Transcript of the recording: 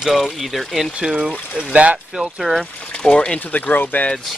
Go either into that filter or into the GrowBeds.